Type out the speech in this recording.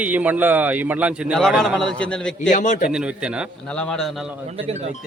ఈ మండలానికి చెందిన నల్లమాడ మండలం చెందిన వ్యక్తి. చెందిన వ్యక్తేనా? నల్లమాడ చెందిన వ్యక్తి.